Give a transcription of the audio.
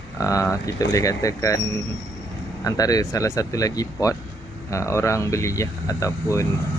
Kita boleh katakan antara salah satu lagi port orang beli ya, ataupun.